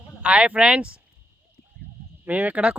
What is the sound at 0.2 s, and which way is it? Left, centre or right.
Speech, right.